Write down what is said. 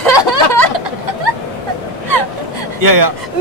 いやいや。